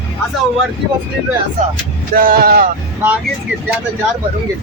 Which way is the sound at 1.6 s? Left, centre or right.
Right.